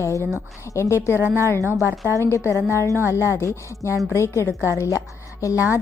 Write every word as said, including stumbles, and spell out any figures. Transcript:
ആയിരുന്നു. എന്റെ പിറന്നാളിനോ ഭർത്താവിന്റെ പിറന്നാളിനോ അല്ലാതെ ഞാൻ ബ്രേക്ക് എടുക്കാറില്ല. എല്ലാ.